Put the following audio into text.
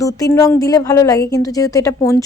2-3 রং দিলে ভালো লাগে, কিন্তু যেহেতু এটা পঞ্চু।